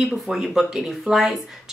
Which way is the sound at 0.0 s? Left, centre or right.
Centre.